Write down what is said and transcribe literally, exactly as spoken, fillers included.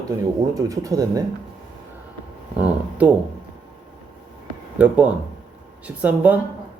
했더니 오른쪽이 초토화됐네. 어, 또 몇 번? 십삼 번?